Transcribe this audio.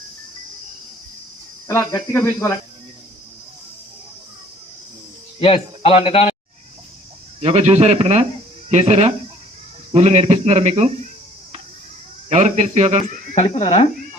అలా గట్టిగా పీల్చుకోవాలి. ఎస్, అలా నిదానం. యోగా చూసారా ఎప్పుడైనా? చేశారా? స్కూల్లో నేర్పిస్తున్నారా మీకు? ఎవరికి తెలుసు యోగా? కలుపుతున్నారా?